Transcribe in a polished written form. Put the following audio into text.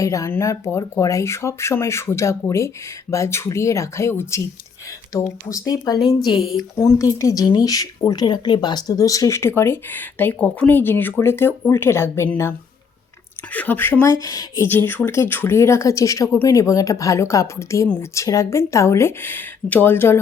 রান্নার পর কড়াই সব সময় সোজা করে বা ঝুলিয়ে রাখাই উচিত। তো বুঝতেই পারলেন যে কোন তিনটি জিনিস উল্টে রাখলে বাস্তুদোষ সৃষ্টি করে, তাই কখনোই এই জিনিসগুলোকে উল্টে রাখবেন না। সবসময় এই জিনিসগুলোকে ঝুলিয়ে রাখার চেষ্টা করবেন এবং একটা ভালো কাপড় দিয়ে মুছে রাখবেন, তাহলে জল জল।